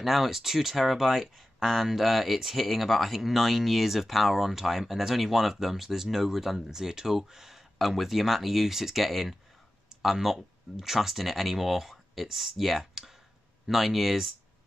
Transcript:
Now it's 2 terabyte, and it's hitting about, I think, 9 years of power on time, and there's only one of them, so there's no redundancy at all. And with the amount of use it's getting, I'm not trusting it anymore. It's, yeah, 9 years.